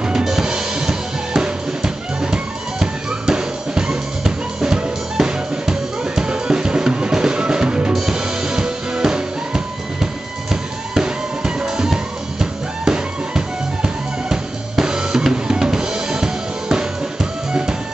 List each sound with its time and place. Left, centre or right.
0.2 s drum: centre
2.3 s music: centre
13.8 s drum: centre